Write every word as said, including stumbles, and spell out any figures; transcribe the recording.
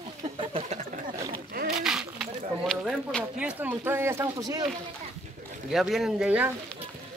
Como lo ven, pues aquí estos montones ya están cocidos. Ya vienen de allá.